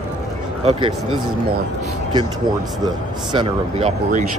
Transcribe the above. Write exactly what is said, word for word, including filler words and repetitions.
Okay, so this is more getting towards the center of the operation.